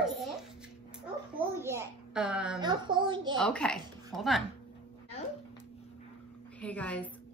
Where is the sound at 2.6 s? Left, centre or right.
Centre.